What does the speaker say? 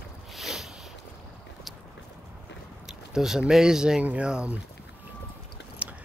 Those amazing